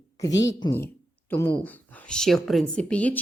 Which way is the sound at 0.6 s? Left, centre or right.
Centre.